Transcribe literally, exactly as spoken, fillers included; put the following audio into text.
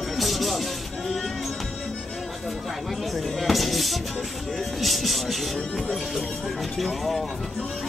Thank you.